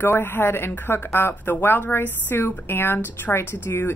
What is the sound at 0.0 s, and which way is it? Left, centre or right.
A woman's voice, left.